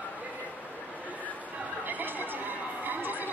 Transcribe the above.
私たちは患者様。